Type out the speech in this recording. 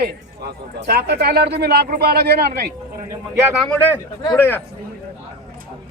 ताकद आल्यावर तुम्ही लाख रुपयाला देणार नाही. या गांगोडे, पुढे या.